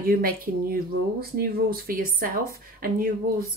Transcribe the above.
You making new rules for yourself and new rules.